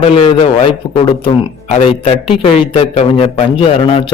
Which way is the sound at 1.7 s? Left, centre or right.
Left.